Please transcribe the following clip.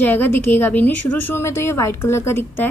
जाएगा, दिखेगा भी नहीं। शुरू शुरू में तो ये वाइट कलर का दिखता है।